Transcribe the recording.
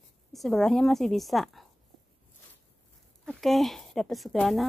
Di sebelahnya masih bisa. Oke, dapat segana.